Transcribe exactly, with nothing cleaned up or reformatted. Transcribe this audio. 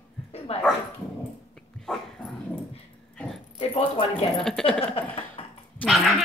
They both want to get her.